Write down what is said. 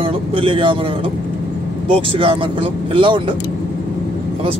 വലിയ ക്യാമറകളും ബോക്സ് ക്യാമറകളും എല്ലാം ഉണ്ട്. അപ്പോൾ.